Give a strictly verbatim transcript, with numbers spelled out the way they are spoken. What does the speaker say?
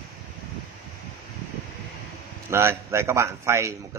Đây, đây các bạn phay một cái.